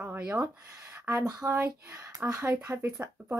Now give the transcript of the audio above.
Hi, I hope everybody